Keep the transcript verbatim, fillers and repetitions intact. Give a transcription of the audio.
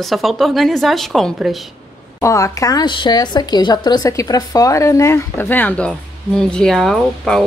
Só falta organizar as compras. Ó, a caixa é essa aqui. Eu já trouxe aqui pra fora, né? Tá vendo, ó? Mundial, pau.